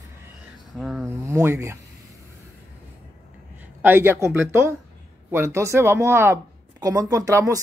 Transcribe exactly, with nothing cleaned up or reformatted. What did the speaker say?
Muy bien. Ahí ya completó. Bueno, entonces vamos a cómo encontramos.